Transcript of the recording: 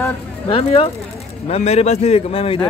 Ma'am यो ma'am मेरे पास नहीं देखा मैम इधर।